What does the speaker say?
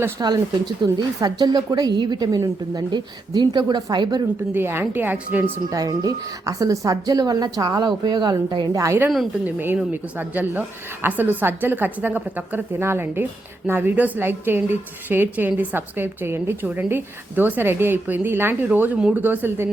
కొలెస్ట్రాల్ని పెంచుతుంది. సజ్జల్లో కూడా ఈ విటమిన్ ఉంటుందండి. దీంట్లో కూడా ఫైబర్ ఉంటుంది, యాంటీ ఆక్సిడెంట్స్ ఉంటాయండి. అసలు సజ్జల వలన చాలా ఉపయోగాలు ఉంటాయండి. ఐరన్ ఉంటుంది మెయిన్ మీకు సజ్జల్లో. అసలు సజ్జలు ఖచ్చితంగా ప్రతి ఒక్కరు తినాలండి. నా వీడియోస్ లైక్ చేయండి, షేర్ చేయండి, సబ్స్క్రైబ్ చేయండి. చూడండి, దోశ రెడీ అయిపోయింది. ఇలాంటి రోజు 3 దోశలు తిన్నా.